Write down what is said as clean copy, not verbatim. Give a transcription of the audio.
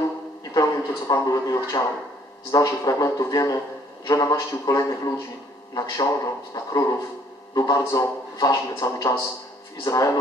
I pełnił to, co Pan Bóg od niego chciał. Z dalszych fragmentów wiemy, że namaścił kolejnych ludzi na książąt, na królów. Był bardzo ważny cały czas w Izraelu.